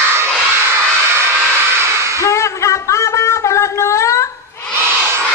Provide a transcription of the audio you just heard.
Hẹn gặp A3 một lần nữa.